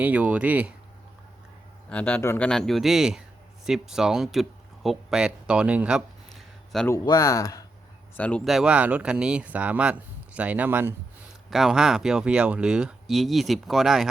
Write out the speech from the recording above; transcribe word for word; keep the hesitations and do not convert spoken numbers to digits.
นี้อยู่ที่ อัตราส่วนขนาดอยู่ที่ สิบสองจุดหกแปด ต่อ หนึ่ง ครับ สรุปว่า สรุปได้ว่ารถคันนี้สามารถใส่น้ำมัน เก้าสิบห้า เพียวๆ หรือ อี ยี่สิบ ก็ได้ครับ